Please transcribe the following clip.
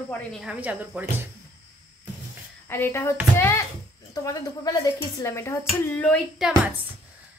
পরেনি, আমি চাদর পরেছি। আর এটা হচ্ছে তোমাদের দুপুরবেলা দেখিয়েছিলাম, এটা হচ্ছে লইট্টা মাছ।